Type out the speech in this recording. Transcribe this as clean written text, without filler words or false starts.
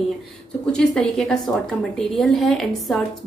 है। तो कुछ इस तरीके का शर्ट का मटेरियल है एंड शर्ट।